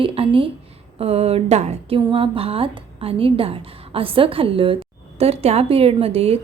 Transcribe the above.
आणि डाळ किंवा भात आणि डाळ असं खाल्लं तर त्या पिरियडमध्ये.